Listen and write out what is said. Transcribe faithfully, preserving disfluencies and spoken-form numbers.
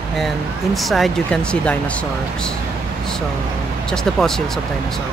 And inside you can see dinosaurs. So just the fossils of dinosaurs.